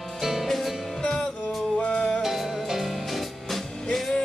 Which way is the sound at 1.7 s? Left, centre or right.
Left.